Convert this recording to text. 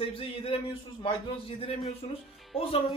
Sebze yediremiyorsunuz, maydanoz yediremiyorsunuz. O zaman